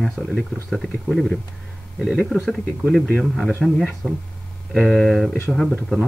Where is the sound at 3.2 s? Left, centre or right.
Centre.